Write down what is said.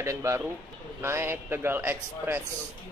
Dan baru naik Tegal Express.